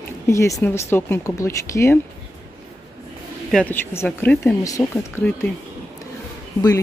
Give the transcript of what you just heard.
Есть на высоком каблучке. Пяточка закрытая, мысок открытый. Были.